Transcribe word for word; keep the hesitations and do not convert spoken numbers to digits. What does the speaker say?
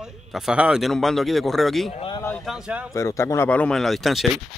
Está fajado y tiene un bando aquí de correo aquí. Pero está con la paloma en la distancia ahí.